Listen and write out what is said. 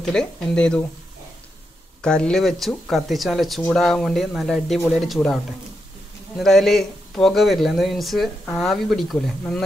എന്ത് ചെയ്തു, കല്ല് വെച്ചു കത്തിച്ചു. നല്ല ചൂടാകാൻ വേണ്ടി നല്ല അടിപൊളിയായിട്ട് ചൂടാവട്ടെ. എന്നിട്ട് അതിൽ പുക വരില്ല, എന്താ മീൻസ് ആവി പിടിക്കൂലേ, നന്നായി.